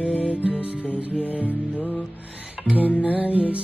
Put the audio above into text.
Tú estés viendo que nadie.